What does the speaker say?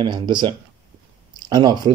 يا هندسة؟ أنا هفرض.